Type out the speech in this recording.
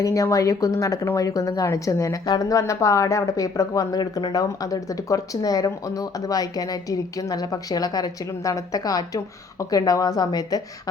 ഞാൻ വഴിയൊക്കെ ഒന്ന് നടക്കണ വഴിയൊക്കെ ഒന്ന് കാണിച്ചു തന്നേനെ. നടന്ന് വന്ന പാടെ അവിടെ പേപ്പറൊക്കെ വന്ന് കിടക്കുന്നുണ്ടാവും. അതെടുത്തിട്ട് കുറച്ച് നേരം ഒന്ന് അത് വായിക്കാനായിട്ട് ഇരിക്കും. നല്ല പക്ഷികളെ കരച്ചിലും തണുത്ത കാറ്റും ഒക്കെ ഉണ്ടാവും ആ സമയത്ത്.